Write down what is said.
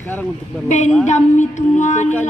Bendanmi tu muane.